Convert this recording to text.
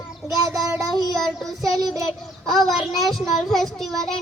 Gathered here to celebrate our national festival.